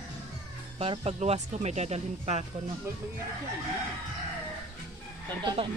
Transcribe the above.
Para pagluwas ko, may dadalhin pa ako, no? Ito pa.